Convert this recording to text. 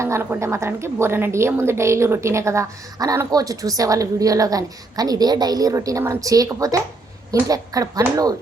అనుకుంటే మాత్రానికి బోరేనండి. ఏముంది డైలీ రొటీనే కదా అని అనుకోవచ్చు చూసేవాళ్ళు వీడియోలో. కానీ ఇదే డైలీ రొటీనే మనం చేయకపోతే ఇంట్లో ఎక్కడ పనులు.